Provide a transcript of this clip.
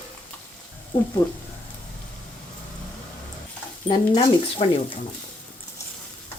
உப்பு. நல்லா மிக்ஸ் பண்ணி விட்டணும்.